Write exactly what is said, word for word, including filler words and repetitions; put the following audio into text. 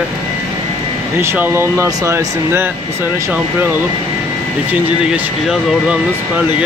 İnşallah onlar sayesinde bu sene şampiyon olup ikinci lige çıkacağız. Oradan da Süper Lig'e.